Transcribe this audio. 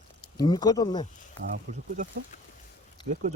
이미 꺼졌네. 아, 벌써 꺼졌어? 왜 꺼져?